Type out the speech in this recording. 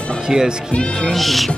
Just keep drinking.